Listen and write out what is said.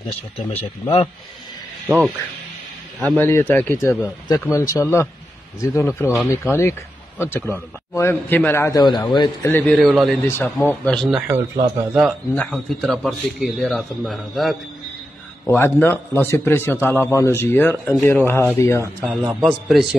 عندناش حتى مشاكل معاه. Donc عملية تاع كتابه تكمل ان شاء الله، نزيدو نفروها ميكانيك ونتكلوا على الله. المهم كيما العادة والعوايد اللي بيريو la ligne d'échappement باش نحيو ال flap هذا، نحو ال filtre à particules اللي راه ثم هذاك، وعندنا la suppression تاع la vanne EGR نديرو هذه تاع la basse pression.